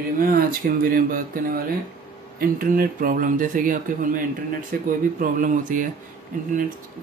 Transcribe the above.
में आज के हम वीडियो में बात करने वाले हैं इंटरनेट प्रॉब्लम। जैसे कि आपके फ़ोन में इंटरनेट से कोई भी प्रॉब्लम होती है, इंटरनेट।